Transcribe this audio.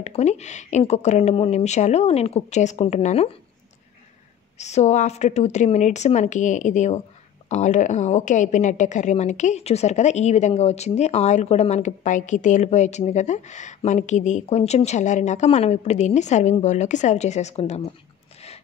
పెట్టుకొని ఇంకొక 2-3 నిమిషాలు నేను కుక్ చేసుకుంటున్నాను. So after 2-3 minutes మనకి ఇది ఆల్రెడీ ఓకే అయిపోయినట్టే కర్రీ మనకి. చూసారు కదా, ఈ విధంగా వచ్చింది. ఆయిల్ కూడా మనకి పైకి తేలిపోయి వచ్చింది కదా. మనకి ఇది కొంచెం చల్లారినాక మనం ఇప్పుడు దీన్ని సర్వింగ్ బౌల్లోకి సర్వ్ చేసేసుకుందాము.